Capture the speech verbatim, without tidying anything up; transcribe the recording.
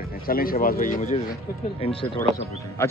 चलें शहबाज भाई, मुझे इनसे थोड़ा सा पूछें। अच्छा।